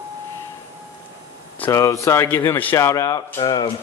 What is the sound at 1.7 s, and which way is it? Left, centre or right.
Speech, left.